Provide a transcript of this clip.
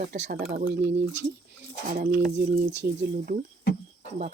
একটা সাদা কাগজ নিয়ে নিয়েছি, আর আমি এই যে নিয়েছি এই যে লুডু।